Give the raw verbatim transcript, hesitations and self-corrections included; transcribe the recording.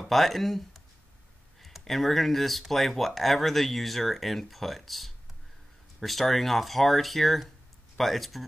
Button, and we're going to display whatever the user inputs. We're starting off hard here, but it's